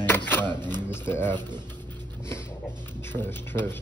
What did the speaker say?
Same spot, man. This the after. Trust, trust.